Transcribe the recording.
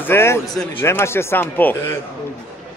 זה מה ששם פה. כן.